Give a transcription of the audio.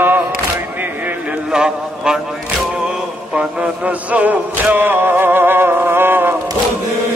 عینی للہ، وندیو پنُن زُو جان۔